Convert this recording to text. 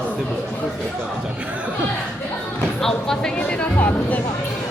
아, 오빠 생일이라서 안 돼.